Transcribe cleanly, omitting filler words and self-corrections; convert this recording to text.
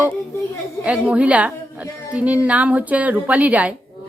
এক মহিলা, তিনি নাম হচ্ছে রূপালী রায়।